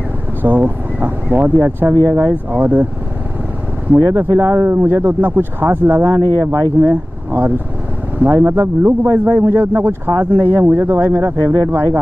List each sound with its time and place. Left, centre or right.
0.4 s speech: right
4.1 s speech: right
6.5 s speech: right
6.9 s speech: right